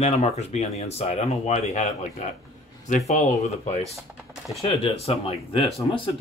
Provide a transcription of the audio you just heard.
Nanomarkers be on the inside. I don't know why they had it like that. They fall over the place. They should have did something like this, unless it